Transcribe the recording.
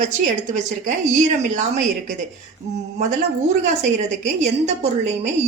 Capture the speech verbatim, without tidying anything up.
வச்சு எடுத்து வச்சுருக்கேன். ஈரம் இல்லாமல் இருக்குது. முதல்ல ஊறுகாய் செய்கிறதுக்கு எந்த பொருளையுமே.